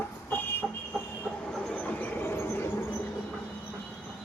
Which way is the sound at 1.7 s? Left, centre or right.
Left.